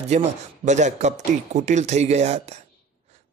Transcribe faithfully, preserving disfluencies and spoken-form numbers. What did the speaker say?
રાજ્યમાં બધા કપટી કુટિલ થઈ ગયા હતા.